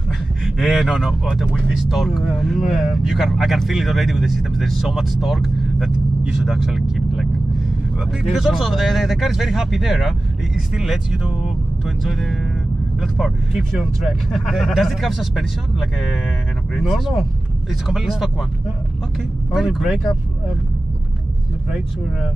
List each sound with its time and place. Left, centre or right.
0.6 s speech: centre
12.0 s speech: centre
19.5 s speech: centre
21.6 s speech: centre